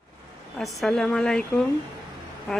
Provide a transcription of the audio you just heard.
আসসালামু আলাইকুম।